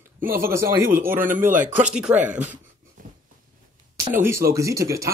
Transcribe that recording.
Motherfucker sound like he was ordering a meal at Krusty Krab. I know he's slow because he took his time.